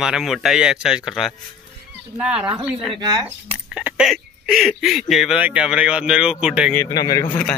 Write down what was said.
हमारा मोटा ही एक्सरसाइज कर रहा है। इतना हरामी लड़का है। यही पता है कैमरे के बाद मेरे को कूटेंगे, इतना मेरे को पता है।